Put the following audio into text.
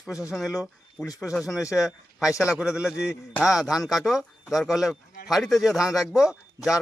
প্রশাসন এলো, পুলিশ প্রশাসন এসে ফাইসালা করে দিল যে হ্যাঁ ধান কাটো, দরকার হলে ফাঁড়িতে যে ধান রাখবো, যার।